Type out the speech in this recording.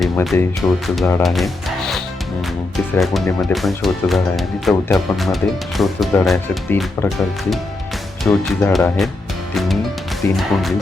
मध्ये शोचं झाड आहे. तिसऱ्या कुंडीमध्ये पण शोचं झाड आहे आणि चौथ्या पण मध्ये शोचं झाड आहे. असे तीन प्रकारची शोची झाडं आहेत. ती मी तीन कुंडी.